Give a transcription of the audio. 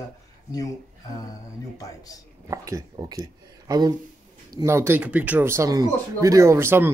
new pipes. Okay. I will now take a picture of some video of some.